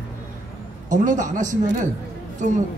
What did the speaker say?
업로드 안 하시면은 좀.